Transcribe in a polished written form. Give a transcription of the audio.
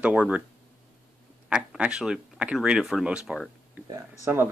The word actually, I can read it for the most part. Yeah, some of